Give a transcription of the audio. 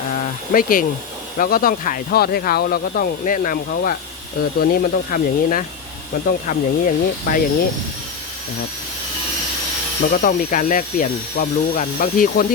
ไม่เก่ง เราก็ต้องถ่ายทอดให้เขาเราก็ต้องแนะนำเขาว่าเออตัวนี้มันต้องทำอย่างนี้นะ มันต้องทำอย่างนี้อย่างนี้ไปอย่างนี้ นะครับ มันก็ต้องมีการแลกเปลี่ยนความรู้กัน บางทีคนที่